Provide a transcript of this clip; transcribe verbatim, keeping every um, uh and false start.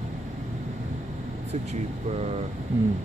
It's a cheap uh, Mm.